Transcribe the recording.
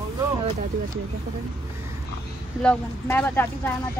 मैं बताती हूँ कैसे क्या ब्लॉग बना, मैं बताती हूँ गाय माता।